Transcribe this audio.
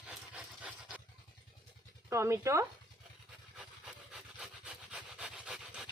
Tomato.